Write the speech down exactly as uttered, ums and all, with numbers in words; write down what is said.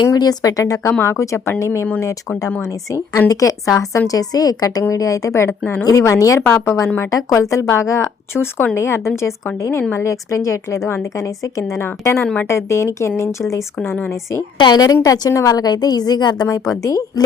Videos పెట్టండి అక్క, మాకు చెప్పండి, మేము నేర్చుకుంటాము అనేసి. అందుకే సాహసం చేసి కటింగ్ వీడియో అయితే పెడుతున్నాను. ఇది వన్ ఇయర్ పాప అనమాట. కొలతలు బాగా చూసుకోండి, అర్థం చేసుకోండి. నేను మళ్ళీ ఎక్స్ప్లెయిన్ చేయట్లేదు, అందుకనేసి కిందన పెట్టాను అనమాట, దేనికి ఎన్ని ఇంచులు తీసుకున్నాను అనేసి. టైలరింగ్ టచ్ ఉన్న వాళ్ళకైతే ఈజీగా అర్థమైపోద్ది.